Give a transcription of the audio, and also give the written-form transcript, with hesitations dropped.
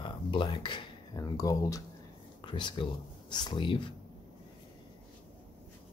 Black and gold Kriswill sleeve.